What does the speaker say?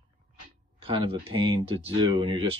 Kind of a pain to do, and you're just